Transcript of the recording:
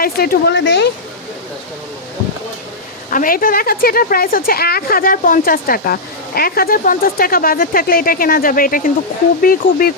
প্রাইসটা একটু বলে দেই। আমি এটা দেখাচ্ছি, এটার প্রাইস হচ্ছে 1050 টাকা। 1050 টাকা বাজেট থাকলে এটা কেনা যাবে। এটা কিন্তু খুবই খুবই।